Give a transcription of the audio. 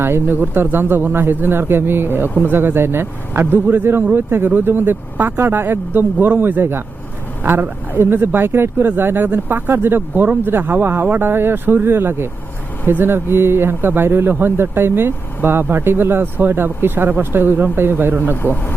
এমনি করতে আর যান যাবো না, সেই জন্য আর কি আমি কোনো জায়গায় যাই না। আর দুপুরে যেরকম রোদ থাকে, রোদের মধ্যে পাকাটা একদম গরম হয়ে যায়। আর এমনি যে বাইক রাইড করে যায় না, পাকার যেটা গরম যেটা হাওয়াটা শরীরে লাগে, সেই জন্য আর কি এখানকার বাইরে হইলে সন্ধ্যার টাইমে বা ভাটিবেলা 6টা কি 5:30 ওইরকম টাইমে বাইরে লাগবো।